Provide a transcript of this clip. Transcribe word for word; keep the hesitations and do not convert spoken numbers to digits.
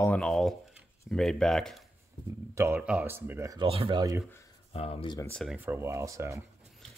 All in all, made back dollar, oh, obviously made back the dollar value. Um, these have been sitting for a while, so.